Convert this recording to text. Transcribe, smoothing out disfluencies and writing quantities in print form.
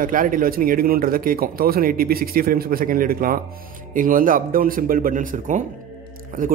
கிளாரிட்டியில் வச்சு நீங்கள் எடுக்கணுன்றதை கேட்கும். 1080p 60 frames per செகண்டில் எடுக்கலாம். இங்கே வந்து up down simple buttons இருக்கும். அது.